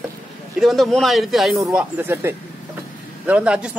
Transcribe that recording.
இது வந்து 3500 ரூபா இந்த செட்டு. இதை வந்து அட்ஜஸ்ட்.